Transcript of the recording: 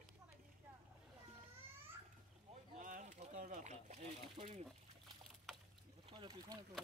না, 17টা। এই।